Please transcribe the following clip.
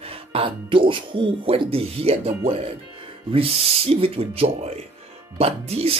are those who, when they hear the word, receive it with joy. But these